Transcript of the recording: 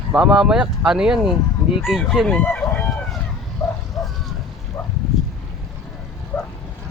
Baka mamaya, ano yan eh. Hindi cage yan eh.